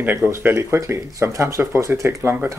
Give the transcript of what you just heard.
That goes fairly quickly. Sometimes, of course, it takes longer time.